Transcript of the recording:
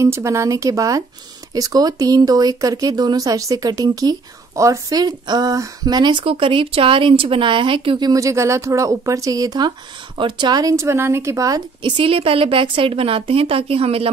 Inch बनाने के बाद इसको 3 2 1 करके दोनों साइड से कटिंग की और फिर मैंने इसको करीब 4 इंच बनाया है क्योंकि मुझे गला थोड़ा ऊपर चाहिए था। और 4 इंच बनाने के बाद इसीलिए पहले बैक साइड बनाते हैं ताकि हमें।